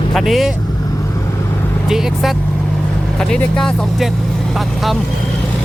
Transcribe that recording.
คันนี้ GXZ คันนี้เดก้า27 ตัดทำ